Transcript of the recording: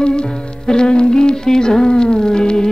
रंगी फिजाएं।